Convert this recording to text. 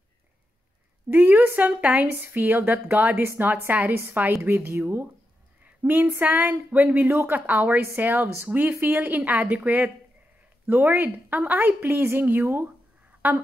Do you sometimes feel that God is not satisfied with you? Minsan, when we look at ourselves, we feel inadequate. Lord, am I pleasing you? Am